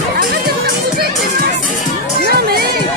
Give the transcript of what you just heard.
Arrête de faire. Non mais.